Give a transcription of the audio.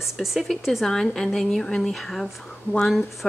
Specific design, and then you only have one photo.